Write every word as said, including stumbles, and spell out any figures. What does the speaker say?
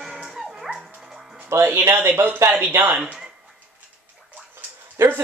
But, you know, they both gotta be done. There's a